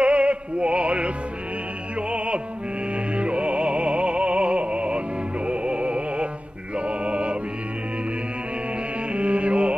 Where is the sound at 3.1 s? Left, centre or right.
Right.